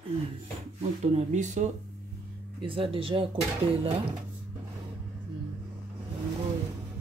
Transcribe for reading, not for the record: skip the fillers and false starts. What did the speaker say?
Moto na biso eza deja ya kopela. Yango oyo.